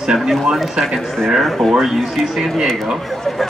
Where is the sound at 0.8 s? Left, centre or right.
Centre.